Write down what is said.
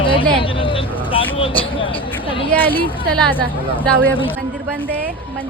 सगळी आली. चला आता जाऊया. बीच मंदिर बंद आहे. मंदिर.